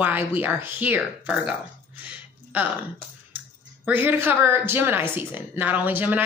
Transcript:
Why we are here, Virgo. We're here to cover Gemini season. Not only Gemini